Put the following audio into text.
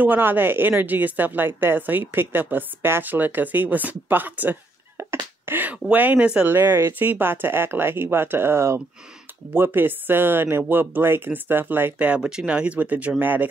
Want all that energy and stuff like that. So he picked up a spatula because he was about to. Wayne is hilarious. He about to act like he about to whoop his son and whoop Blake and stuff like that. But you know, he's with the dramatic.